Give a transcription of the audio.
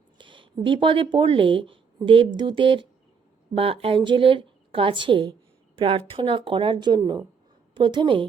বিপদে পড়লে দেবদূতের বা অ্যাঞ্জেলের কাছে প্রার্থনা করার জন্য প্রথমে।